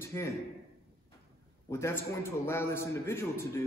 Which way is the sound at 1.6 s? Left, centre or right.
Centre.